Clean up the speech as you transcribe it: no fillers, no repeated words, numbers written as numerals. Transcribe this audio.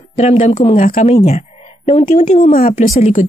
Naramdam ko mga kamay niya na unti-unting humahaplos sa likod.